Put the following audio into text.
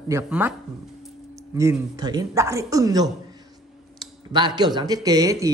Đẹp mắt, nhìn thấy đã thấy ưng rồi. Và kiểu dáng thiết kế thì.